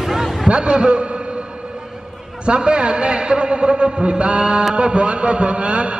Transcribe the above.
Dadi Bu, sampean nek krungu-krungu berita kobongan-kobongan.